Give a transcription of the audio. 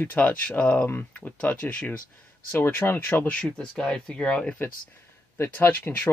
Touch with touch issues. So we're trying to troubleshoot this guy to figure out if it's the touch control.